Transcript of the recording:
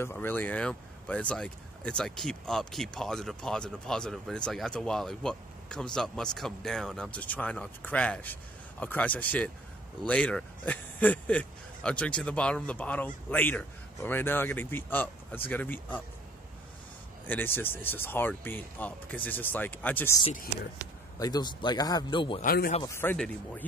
I really am. But it's like keep up, keep positive, positive, positive. But it's like after a while, like what comes up must come down. I'm just trying not to crash. I'll crash that shit later. I'll drink to the bottom of the bottle later. But right now I gotta be up. I just gotta be up. And it's just hard being up because it's just like I just sit here. Like those, like I have no one. I don't even have a friend anymore.